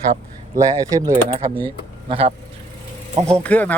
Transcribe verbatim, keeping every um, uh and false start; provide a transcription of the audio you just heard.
ครับ rare item เลยนะคันนี้นะครับ ของโครงเครื่องนะ